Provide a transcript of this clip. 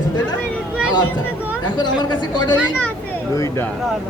তাই না? আচ্ছা, এখন আমার কাছে কয়টা রিং? দুইটা।